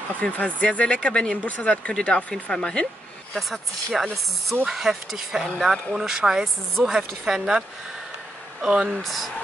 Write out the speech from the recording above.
Auf jeden Fall sehr, sehr lecker. Wenn ihr in Bursa seid, könnt ihr da auf jeden Fall mal hin. Das hat sich hier alles so heftig verändert. Ohne Scheiß, so heftig verändert. Und